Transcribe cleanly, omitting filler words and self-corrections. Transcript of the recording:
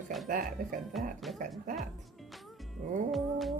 Look at that, look at that, look at that. Oh.